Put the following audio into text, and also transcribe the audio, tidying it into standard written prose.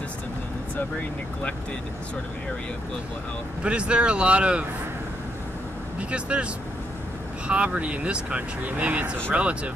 Systems, and it's a very neglected sort of area of global health. But is there a lot of, because there's poverty in this country, and maybe it's a relative